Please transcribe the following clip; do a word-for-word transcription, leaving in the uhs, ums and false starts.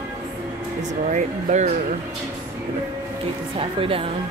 Is right there. The gate is halfway down.